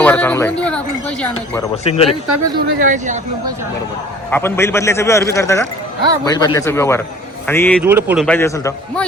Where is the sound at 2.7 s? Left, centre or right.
Right.